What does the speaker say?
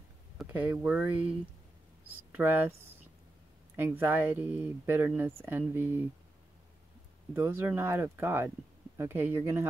Okay, worry, stress, anxiety, bitterness, envy, those are not of God. Okay, you're going to